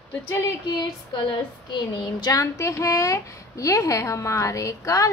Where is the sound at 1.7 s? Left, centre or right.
Left.